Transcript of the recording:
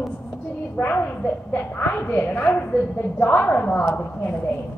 To these rallies that I did, and I was the daughter-in-law of the candidate.